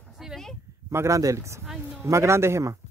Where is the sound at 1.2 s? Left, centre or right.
Right.